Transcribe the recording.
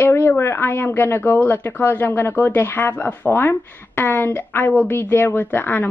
Area where I am gonna go, like the college I'm gonna go, they have a farm, and I will be there with the animals.